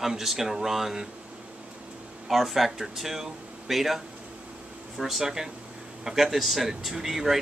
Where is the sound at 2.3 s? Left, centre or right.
Centre.